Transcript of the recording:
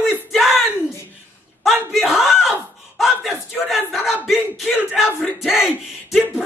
We stand on behalf of the students that are being killed every day.